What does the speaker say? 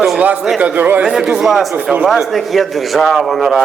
До власника дороги. Ми не до власника. Власник є держава наразі.